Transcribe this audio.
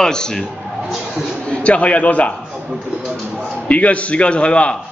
20，这样合起来多少？一个10个是合多少？